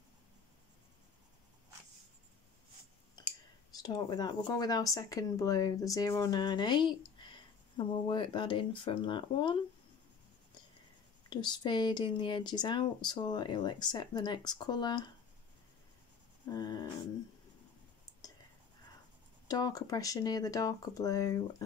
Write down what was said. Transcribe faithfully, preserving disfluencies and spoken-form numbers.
Start with that. We'll go with our second blue, the zero nine eight, and we'll work that in from that one. Just fading the edges out so that it'll accept the next colour. Um, darker pressure near the darker blue.